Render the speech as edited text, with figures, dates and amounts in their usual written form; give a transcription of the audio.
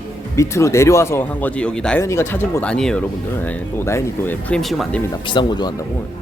밑으로 내려와서 한 거지 여기 나연이가 찾은 곳 아니에요, 여러분들. 예, 또 나연이 또 프레임 씌우면 안 됩니다. 비싼 거 좋아한다고.